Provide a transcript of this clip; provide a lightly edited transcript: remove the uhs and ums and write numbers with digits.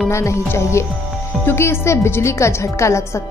नहीं चाहिए, क्योंकि इससे बिजली का झटका लग सकता।